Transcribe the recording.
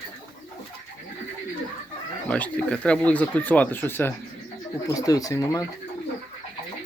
Бачите, яка. Треба було їх закольцювати, щось я упустив цей момент.